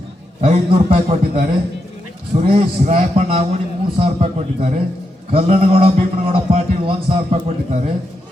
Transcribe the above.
500 ರೂಪಾಯಿ ಕೊಟ್ಟಿದ್ದಾರೆ. ಸುರೇಶ್ ರಾಯಪ್ಪ ನಾಗೋಣಿ 3000 ರೂಪಾಯಿ ಕೊಟ್ಟಿದ್ದಾರೆ. ಕಲ್ಲನಗೌಡ ಭೀಮನಗೌಡ ಪಾಟೀಲ್ 1000 ರೂಪಾಯಿ ಕೊಟ್ಟಿದ್ದಾರೆ.